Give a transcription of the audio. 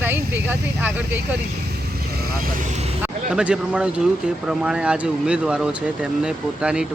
આવીને ભેગા થઈને આગળ કંઈ કરીશું. તમે જે પ્રમાણે જોયું તે પ્રમાણે આ જે ઉમેદવારો છે તેમને પોતાની.